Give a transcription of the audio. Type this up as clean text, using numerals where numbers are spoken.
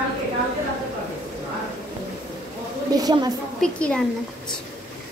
দেখি আমার ফুপ্পি কি রান্না করছে।